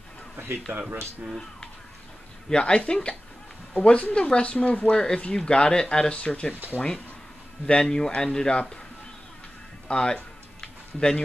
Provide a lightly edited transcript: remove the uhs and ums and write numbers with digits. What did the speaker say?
I hate that rest move. Yeah, I think... Wasn't the rest move where if you got it at a certain point, then you ended up...